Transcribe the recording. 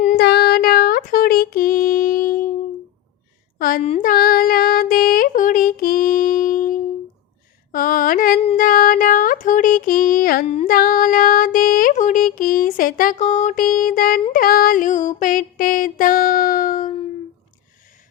ఆనందనాథుడికి, అందాల దేవుడికి, ఆనందనాథుడికి, అందాల దేవుడికి శతకోటి దండాలు పెట్టేద్దాం.